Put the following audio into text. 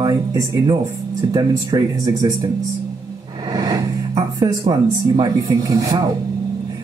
Is enough to demonstrate his existence. At first glance, you might be thinking, how?